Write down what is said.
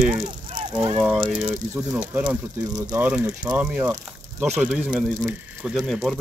Izudinov Peran protiv Daronja od Šamija. Došlo je do izmjene kod jedne borbe.